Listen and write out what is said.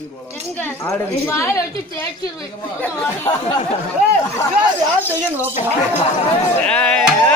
எங்க வாயில வச்சு தேய்ச்சிருவேன். யார் செய்யணும்?